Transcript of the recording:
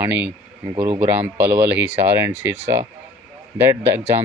Gurugram, Palwal, Hisar and Sirsa that the exam.